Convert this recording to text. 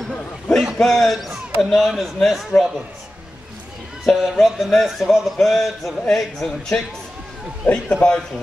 These birds are known as nest robbers. So they rob the nests of other birds, of eggs and chicks, eat the both of